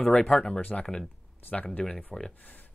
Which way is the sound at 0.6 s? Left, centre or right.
Left.